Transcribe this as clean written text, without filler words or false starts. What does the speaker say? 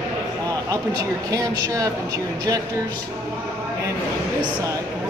Up into your camshaft, into your injectors, and on this side, come